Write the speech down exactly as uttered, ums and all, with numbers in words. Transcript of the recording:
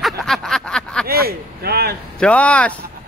Hei, jos. Jos.